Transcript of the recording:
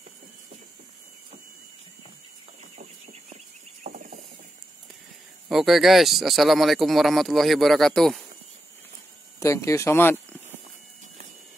Oke guys, assalamualaikum warahmatullahi wabarakatuh. Thank you so much.